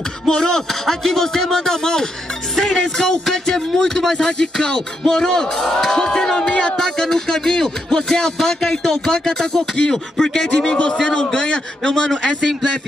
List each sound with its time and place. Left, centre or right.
0.3 s a man's voice: centre